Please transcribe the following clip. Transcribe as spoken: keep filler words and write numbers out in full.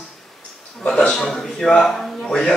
私のくびきは負いや